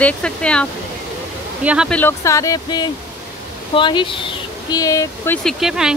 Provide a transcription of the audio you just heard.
देख सकते हैं आप यहाँ पे लोग सारे अपने ख्वाहिश किए, कोई सिक्के फेंक।